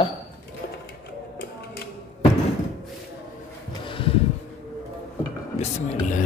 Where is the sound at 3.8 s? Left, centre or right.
Left.